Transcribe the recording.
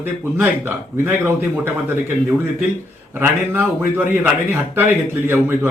पुन्हा एकदा विनायक राऊत हे मोठ्या मताधिक्याने निवडून येतील. राणेंना उमेदवारी ही राणेंनी हट्टाने घेतलेली या उमेदवार.